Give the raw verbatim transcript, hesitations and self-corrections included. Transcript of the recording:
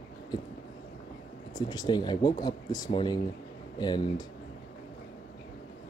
It, it's interesting. I woke up this morning and